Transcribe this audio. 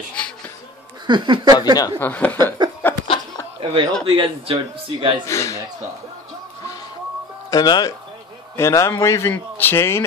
Of you know. Anyway, hopefully you guys enjoyed. See you guys in the next vlog. And I'm waving chain.